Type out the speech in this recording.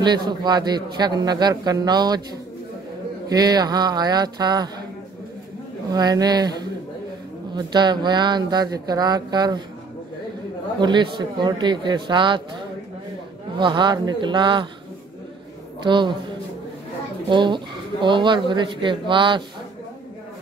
Police उपाधीक्षक नगर कन्नौज के यहाँ आया था। मैंने बयान दर्ज कराकर पुलिस सिक्योरिटी के साथ बाहर निकला तो ओवर ब्रिज के पास।